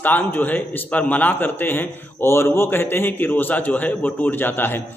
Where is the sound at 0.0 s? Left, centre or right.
Left.